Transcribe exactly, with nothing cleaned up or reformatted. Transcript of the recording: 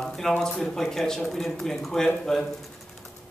You know, once we had to play catch up, we didn't we didn't quit, but.